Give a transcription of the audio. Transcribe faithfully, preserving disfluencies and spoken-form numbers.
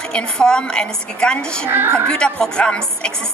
In Form eines gigantischen Computerprogramms existiert.